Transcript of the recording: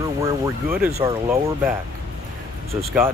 Where we're good is our lower back. So Scott